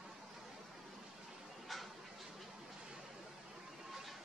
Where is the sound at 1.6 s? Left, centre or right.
Centre.